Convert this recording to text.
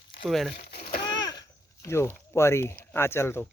શું વેણ? જો પરી આ ચાલતો.